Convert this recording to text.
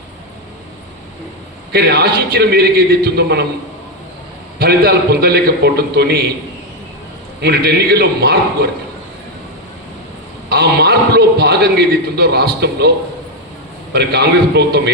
కానీ ఆశించిన మేరకు ఏదైతుందో మనం ఫలితాలు పొందలేకపోవడంతో మొన్నటి ఎన్నికల్లో మార్పు కోరిక. ఆ మార్పులో భాగంగా ఏదైతుందో రాష్ట్రంలో మరి కాంగ్రెస్ ప్రభుత్వం.